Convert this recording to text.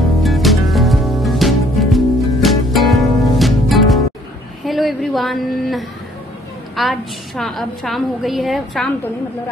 Hello everyone, आज अब शाम हो गई है, शाम तो नहीं मतलब।